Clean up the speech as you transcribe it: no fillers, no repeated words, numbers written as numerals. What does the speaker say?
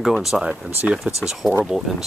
Go inside and see if it's as horrible inside.